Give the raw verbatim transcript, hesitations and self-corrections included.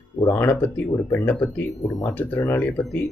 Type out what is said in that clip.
ஒரு ஆணை பற்றி, ஒரு பெண்ணை பற்றி, ஒரு மாற்றுத்திறனாளியை பற்றி.